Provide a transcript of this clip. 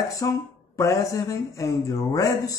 Preserving and Reducing.